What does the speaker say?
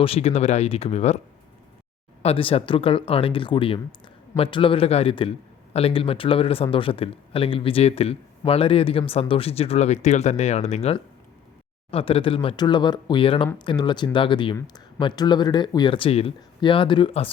സന്തോഷിക്കുന്നവരായിരിക്കും ഇവർ. അത് ശത്രുക്കൾ ആണെങ്കിൽ കൂടിയും മറ്റുള്ളവരുടെ കാര്യത്തിൽ അല്ലെങ്കിൽ മറ്റുള്ളവരുടെ സന്തോഷത്തിൽ അല്ലെങ്കിൽ വിജയത്തിൽ വളരെയധികം സന്തോഷിച്ചിട്ടുള്ള വ്യക്തികൾ തന്നെയാണ് നിങ്ങൾ. അത്തരത്തിൽ മറ്റുള്ളവർ ഉയരണം എന്നുള്ള ചിന്താഗതിയും മറ്റുള്ളവരുടെ ഉയർച്ചയിൽ യാതൊരു